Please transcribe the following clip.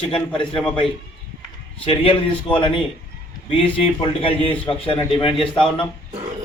Chicken పరిశ్రమపై చర్యలు తీసుకోవాలని BC political JAC పక్షాన డిమాండ్ చేస్తూ ఉన్నాం.